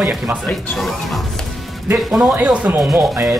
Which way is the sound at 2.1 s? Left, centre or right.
Right.